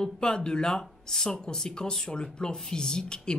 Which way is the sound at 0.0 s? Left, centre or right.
Centre.